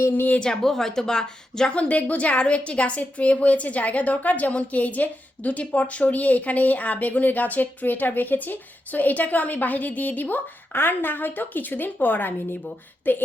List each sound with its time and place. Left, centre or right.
0.1 s a woman's voice: left
0.3 s speech: centre
1.7 s a woman's voice: left